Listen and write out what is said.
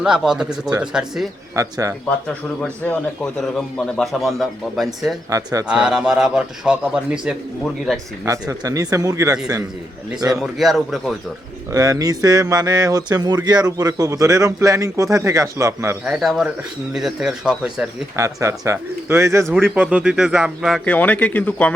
না, আপাতত কিছু কবুতর ছাড়ছি। আচ্ছা। বাচ্চা শুরু করছে, অনেক কবুতর এরকম মানে বাসা বাঁধছে। আচ্ছা আচ্ছা। আর আমার আবার একটা শখ, আবার নিচে মুরগি রাখছি নিচে। আচ্ছা আচ্ছা, নিচে মুরগি রাখছেন? জি, নিচে মুরগি আর উপরে কবুতর। নিচে মানে হচ্ছে মুরগি আর উপরে কবুতর, এরকম প্ল্যানিং কোথায় থেকে আসলো আপনার? হ্যাঁ, এটা আমার নিজের থেকে শখ হয়েছে আর কি। আচ্ছা আচ্ছা। তো এই যে ঝুড়ি পদ্ধতিতে যে আপনাকে অনেকে কিন্তু কমেন্ট